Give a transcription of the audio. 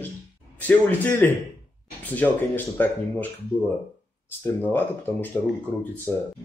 Все улетели. Сначала, конечно, так немножко было стремновато, потому что руль крутится.